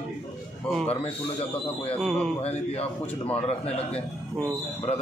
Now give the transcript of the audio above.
वो घर में सुलझ जाता था, कोई ऐसी बात तो है नहीं थी। आप कुछ डिमांड रखने लग गए। ब्रदर।